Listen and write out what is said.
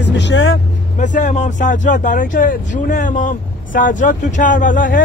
می‌شه، مثل امام سجاد، برای اینکه جون امام سجاد تو کربلا.